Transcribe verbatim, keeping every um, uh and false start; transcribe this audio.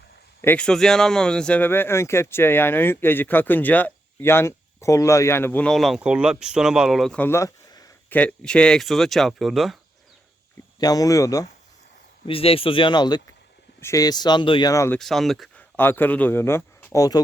Egzozu yan almamızın sebebi ön kepçe, yani ön yükleyici kakınca yan kollar, yani buna olan kollar, pistona bağlı olan kollar ke- şeye, egzoza çarpıyordu. Yamuluyordu. Biz de egzozu yan aldık. Şeyi, sandığı yan aldık. Sandık arkada duruyordu. Orta.